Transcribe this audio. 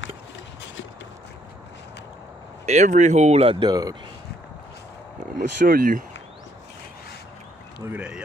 Every hole I dug. I'm gonna show you. Look at that,